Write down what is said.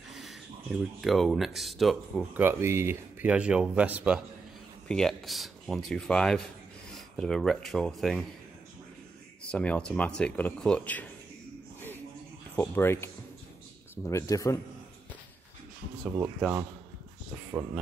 Here we go. Next up, we've got the Piaggio Vespa PX 125. Bit of a retro thing. Semi-automatic, got a clutch, foot brake, something a bit different. Let's have a look down the front now.